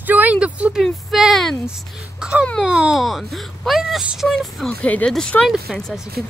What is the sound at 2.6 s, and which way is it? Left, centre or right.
Speech, centre.